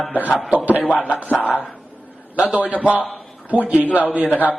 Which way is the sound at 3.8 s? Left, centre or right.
Left.